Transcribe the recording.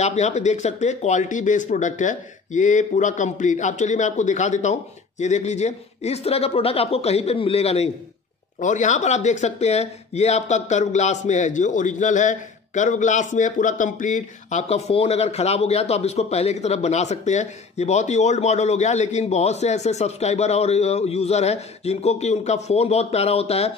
आप यहाँ पे देख सकते हैं quality based product है ये पूरा कंप्लीट। आप चलिए मैं आपको दिखा देता हूँ, ये देख लीजिए, इस तरह का प्रोडक्ट आपको कहीं पे मिलेगा नहीं। और यहाँ पर आप देख सकते हैं ये आपका कर्व ग्लास में है, जो ओरिजिनल है, कर्व ग्लास में है पूरा कंप्लीट। आपका फ़ोन अगर ख़राब हो गया तो आप इसको पहले की तरह बना सकते हैं। ये बहुत ही ओल्ड मॉडल हो गया, लेकिन बहुत से ऐसे सब्सक्राइबर और यूज़र हैं जिनको कि उनका फ़ोन बहुत प्यारा होता है।